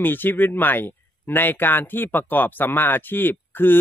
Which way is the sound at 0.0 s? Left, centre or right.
Left.